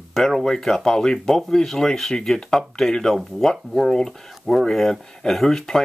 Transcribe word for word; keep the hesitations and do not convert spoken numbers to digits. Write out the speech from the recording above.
Better wake up. I'll leave both of these links so you get updated of what world we're in and who's playing.